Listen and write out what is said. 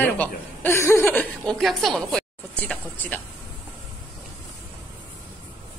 いのか。お客様の声。こっちだ、こっちだ。